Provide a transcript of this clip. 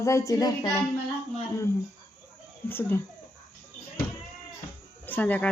जायचे धारकाला. मला हाक मार. असू द्या. संध्याकाळ.